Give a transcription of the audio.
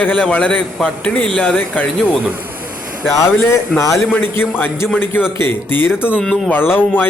മേഖല വളരെ പട്ടിണിയില്ലാതെ കഴിഞ്ഞു പോകുന്നുണ്ട്. രാവിലെ 4 മണിക്കും 5 മണിക്കുമൊക്കെ തീരത്തു നിന്നും വള്ളവുമായി.